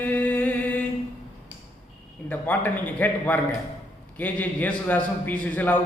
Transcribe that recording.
இந்த பாட்டை நீங்கள் கேட்டு பாருங்கள். K J ஜேசுதாசும் B சுசீலாவும்.